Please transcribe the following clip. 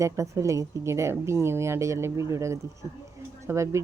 একটা চলে গেছি গেলে বিয়ে ওই আড়ে গেলে ভিডিওটা দিচ্ছি সবাই।